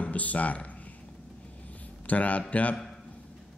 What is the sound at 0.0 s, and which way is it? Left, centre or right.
Speech, left.